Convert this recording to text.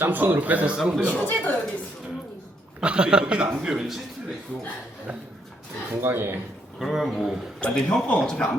짬손으로 빼서 쓰면 돼요. 휴지도 여기 있어. 근데 여기는 안 돼요. 왜냐면 CCTV가 있어. 건강해. 그러면 뭐 아, 근데 형 건 어차피 안.